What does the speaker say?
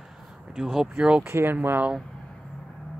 I do hope you're okay and well.